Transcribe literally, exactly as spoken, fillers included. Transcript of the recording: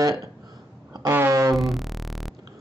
Um.